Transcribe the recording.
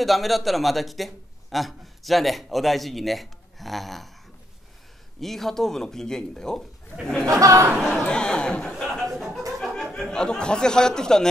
ダメだったらまた来て。あ、じゃあね、お大事にね。はあ、イーハトーブのピン芸人だよ。ねえ。あと風流行ってきたね。